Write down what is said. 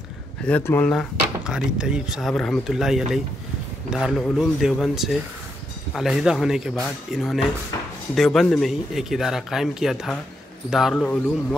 हज़रत मौलाना कारी तय्यब साहब रहमतुल्लाहि अलैह दारुल उलूम देवबंद से अलहदा होने के बाद इन्होंने देवबंद में ही एक इदारा कायम किया था, दारुल उलूम।